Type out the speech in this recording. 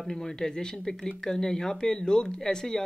आपने मोनेटाइजेशन पे क्लिक करना है। यहाँ पे लोग ऐसे ही।